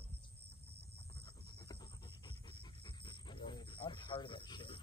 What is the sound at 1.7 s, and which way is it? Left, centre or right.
Pant, centre.